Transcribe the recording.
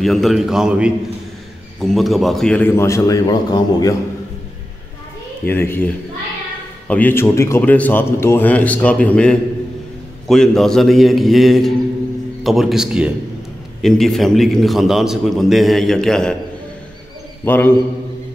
ये अंदर भी काम अभी गुम्बद का बाकी है, लेकिन माशाल्लाह ये बड़ा काम हो गया। ये देखिए, अब ये छोटी कब्रें साथ में दो हैं, इसका भी हमें कोई अंदाज़ा नहीं है कि ये कब्र किसकी है, इनकी फैमिली, इनके ख़ानदान से कोई बंदे हैं या क्या है। बहरहाल।